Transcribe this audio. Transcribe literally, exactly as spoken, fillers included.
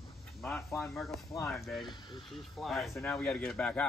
My flying Merkel's flying, baby. She's flying. All right, so now we got to get it back out.